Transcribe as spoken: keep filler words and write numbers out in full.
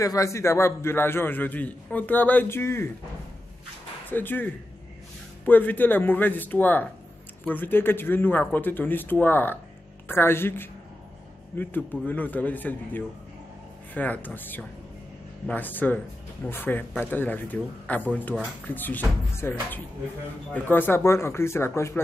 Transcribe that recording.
C'est facile d'avoir de l'argent aujourd'hui. On travaille dur. C'est dur. Pour éviter les mauvaises histoires, pour éviter que tu viennes nous raconter ton histoire tragique, nous te prévenons au travers de cette vidéo. Fais attention. Ma soeur, mon frère, partage la vidéo, abonne-toi, clique sur j'aime, c'est gratuit. Et quand on s'abonne, on clique sur la cloche pour